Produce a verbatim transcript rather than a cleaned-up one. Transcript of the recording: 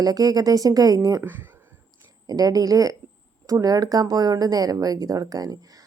ഏകദേശം കഴിഞ്ഞ്. എന്റെ ഇടയിൽ തുണി എടുക്കാൻ പോയതുകൊണ്ട് നേരം വൈകി തുടക്കാൻ.